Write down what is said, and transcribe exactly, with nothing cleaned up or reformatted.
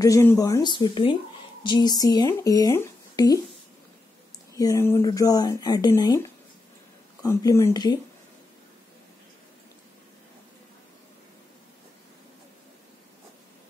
Hydrogen bonds between G, C and A and T. Here I am going to draw an adenine complementary.